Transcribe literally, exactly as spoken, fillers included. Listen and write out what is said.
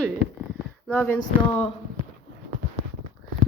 No więc no.